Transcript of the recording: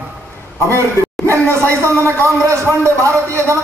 ಅಭಿವೃದ್ಧಿ. ನಿನ್ನ ಸೈಸಂದನ ಕಾಂಗ್ರೆಸ್ ಫಂಡ್ ಭಾರತೀಯ ಜನತಾ.